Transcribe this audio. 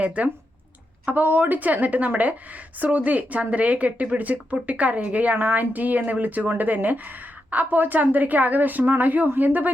അപ്പോൾ ഓടിച്ചെന്നിട്ട് നമ്മുടെ ശ്രുതി ചന്ദ്രയെ കെട്ടിപ്പിടിച്ച് പൊട്ടിക്കരയുകയാണ്, ആൻറ്റി എന്ന് വിളിച്ചുകൊണ്ട് തന്നെ. അപ്പോൾ ചന്ദ്രയ്ക്ക് ആകെ വിഷമമാണ്, അയ്യോ എന്ത്.